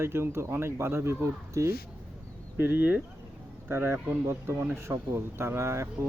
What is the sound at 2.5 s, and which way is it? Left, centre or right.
Speech, right.